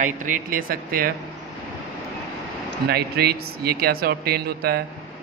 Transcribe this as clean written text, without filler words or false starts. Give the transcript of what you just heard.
Nitrate ले सकते हैं। नाइट्रेट्स ये क्या से ऑब्टेन्ड होता है?